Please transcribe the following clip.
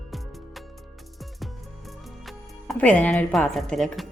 അപ്പോൾ ഇത് ഞാനൊരു പാത്രത്തിലേക്ക് ഇട്ട്